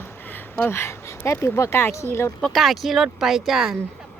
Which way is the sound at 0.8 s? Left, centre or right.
Left.